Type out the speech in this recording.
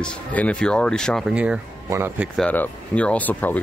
And if you're already shopping here, why not pick that up? And you're also probably